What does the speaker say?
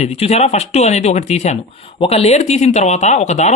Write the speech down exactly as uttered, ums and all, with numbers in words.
ఇది చూసారా, ఫస్ట్ అనేది ఒకటి తీశాను. ఒక లేయర్ తీసిన తర్వాత ఒక దారం.